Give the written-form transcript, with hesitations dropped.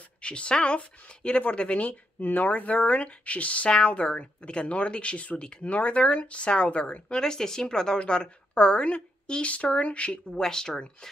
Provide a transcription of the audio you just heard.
Și south, ele vor deveni northern și southern, adică nordic și sudic. Northern, southern. În rest e simplu, adaugi doar ern, eastern și western.